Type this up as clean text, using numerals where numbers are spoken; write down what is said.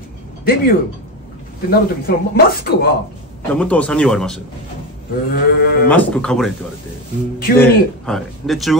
デビューってなるとき、そのマスクは武藤さんに言われましたよ。マスクかぶれって言われて。急に。はい。で、中